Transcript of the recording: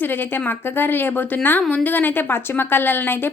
ఈరోజు అయితే మక్కగారెలు చేయబోతున్నా. ముందుగానైతే పచ్చి మక్కలను అయితే